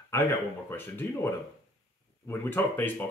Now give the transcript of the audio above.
I got one more question. Do you know what when we talk baseball